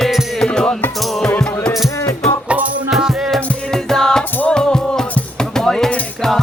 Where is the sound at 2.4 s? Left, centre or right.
Right.